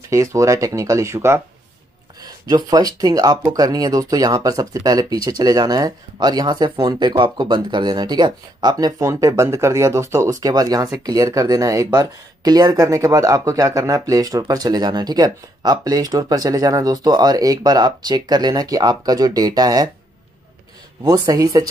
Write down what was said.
Face हो रहा है टेक्निकल इशू का। जो फर्स्ट थिंग आपको करनी है दोस्तों, यहाँ पर सबसे पहले पीछे चले जाना है और यहाँ से फ़ोन पे को आपको बंद कर देना है, ठीक है। आपने फ़ोन पे बंद कर दिया दोस्तों, उसके बाद यहाँ से क्लियर कर देना है। एक बार क्लियर करने के बाद आपको क्या करना है, प्ले स्टोर पर चले जाना है, ठीक है। आप प्ले स्टोर पर चले जाना दोस्तों और एक बार आप चेक कर लेना कि आपका जो डेटा है वो सही से।